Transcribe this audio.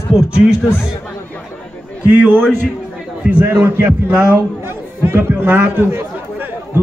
Esportistas que hoje fizeram aqui a final do campeonato.